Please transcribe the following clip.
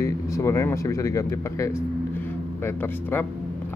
Sebenarnya masih bisa diganti pakai leather strap.